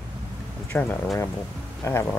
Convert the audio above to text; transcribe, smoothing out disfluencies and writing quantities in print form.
I'm trying not to ramble. I have a hard